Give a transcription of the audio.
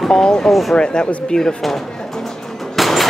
All over it. That was beautiful.